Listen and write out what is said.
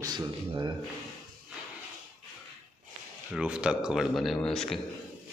खूबसूरत है, रूफ तक कवर्ड बने हुए हैं इसके।